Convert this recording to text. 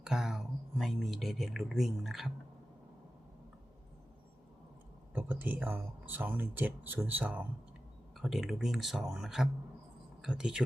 9 ไม่มีเด่นหลุดวิ่งนะครับ ปกติออก 21702 เขาเด่นหลุดวิ่ง 2 นะครับ ก็ที่ชุด